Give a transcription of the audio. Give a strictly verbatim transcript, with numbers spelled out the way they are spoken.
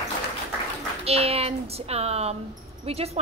And um, we just want.